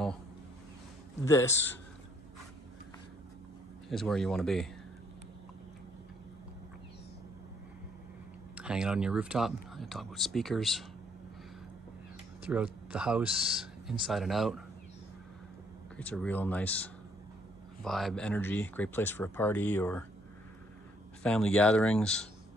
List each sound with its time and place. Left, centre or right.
1.2 s a man's voice: centre
3.9 s speech: centre
8.5 s speech: centre
12.4 s speech: centre
16.0 s speech: centre
21.2 s speech: centre